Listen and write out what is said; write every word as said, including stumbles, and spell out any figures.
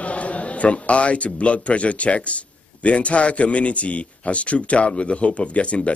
From eye to blood pressure checks, the entire community has trooped out with the hope of getting better.